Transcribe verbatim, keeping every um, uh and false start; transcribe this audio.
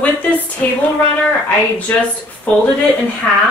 With this table runner, I just folded it in half.